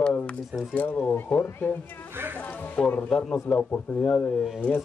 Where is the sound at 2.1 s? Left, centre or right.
Right.